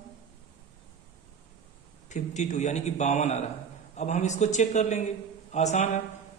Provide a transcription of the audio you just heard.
52 यानी कि 52 आ रहा है। अब हम इसको चेक कर लेंगे, आसान है।